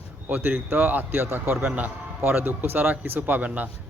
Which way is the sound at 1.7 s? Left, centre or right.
Right.